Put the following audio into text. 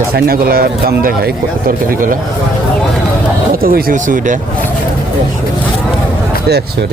সাইনা কলার দাম দেখাই, তরকারি কলা কত কইছে উঁচু? এটা 100।